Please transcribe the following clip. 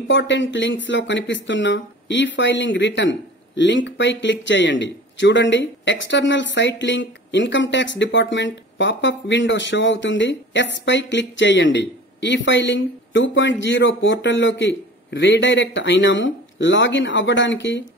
Important links లో కనిపిస్తున్న ఈ filing return link పై క్లిక్ చేయండి. చూడండి, external site link income tax department popup window show అవుతుంది. ఎస్ పై క్లిక్ చేయండి. ఈ ఫైలింగ్ 2.0 పోర్టల్లోకి రీడైరెక్ట్ అయినాము. లాగిన్ అవ్వడానికి.